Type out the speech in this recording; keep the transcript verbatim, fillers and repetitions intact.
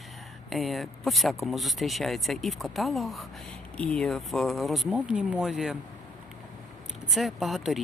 Е, По-всякому зустрічається і в каталогах, і в розмовній мові. Це багаторічник.